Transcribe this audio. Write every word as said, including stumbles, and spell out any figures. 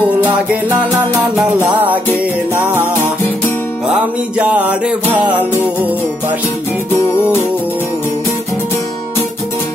লাগে না না না না লাগে না, আমি যারে ভালোবাসি গো।